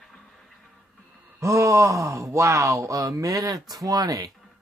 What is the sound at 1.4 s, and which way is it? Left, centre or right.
Speech, right.